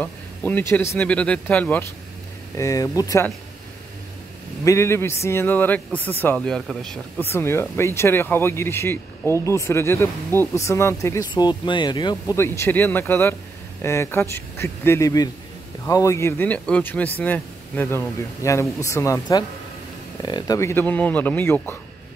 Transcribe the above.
Bunun içerisinde bir adet tel var. Bu tel belirli bir sinyal alarak ısı sağlıyor arkadaşlar. Isınıyor ve içeriye hava girişi olduğu sürece de bu ısınan teli soğutmaya yarıyor. Bu da içeriye ne kadar kaç kütleli bir hava girdiğini ölçmesine neden oluyor. Yani bu ısınan tel. Tabii ki de bunun onarımı yok.